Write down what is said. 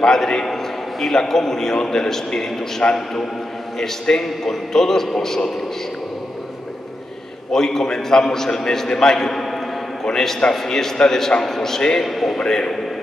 Padre y la comunión del Espíritu Santo estén con todos vosotros. Hoy comenzamos el mes de mayo con esta fiesta de San José Obrero.